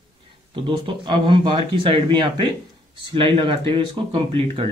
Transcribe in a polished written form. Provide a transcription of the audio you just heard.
तो दोस्तों अब हम बाहर की साइड भी यहाँ पे सिलाई लगाते हुए इसको कंप्लीट कर।